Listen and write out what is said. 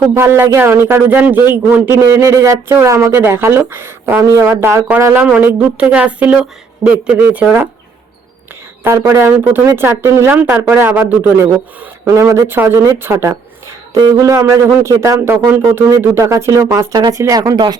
খুব ভালো লাগে। আর অনিকা রুজান যেই ঘন্টি নেড়ে নেড়ে যাচ্ছে, ওরা আমাকে দেখালো, তো আমি আবার দাঁড় করালাম। অনেক দূর থেকে আসছিল, দেখতে পেয়েছে ওরা। তারপরে আমি প্রথমে 4টে নিলাম, তারপরে আবার দুটো নেব, মানে আমাদের 6 জনের 6টা। তো এগুলো আমরা যখন খেতাম তখন প্রথমে 2 টাকা ছিল, 5 টাকা ছিল, এখন 10।